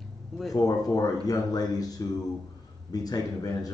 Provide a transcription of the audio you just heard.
For young ladies to be taken advantage